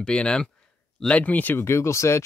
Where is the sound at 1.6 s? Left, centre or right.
Left.